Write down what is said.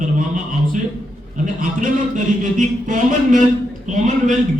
કરવામાં આવશે અને આક્રમક તરીકેથી કોમનવેલ્થ.